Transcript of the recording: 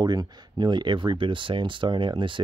In nearly every bit of sandstone out in this